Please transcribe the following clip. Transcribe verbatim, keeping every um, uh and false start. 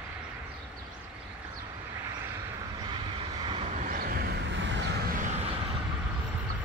(no speech)